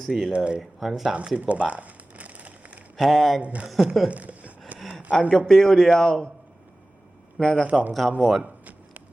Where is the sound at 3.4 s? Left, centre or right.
Right.